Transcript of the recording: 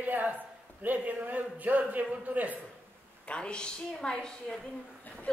Prietenul meu, George Vulturescu. Cari shi ma shi din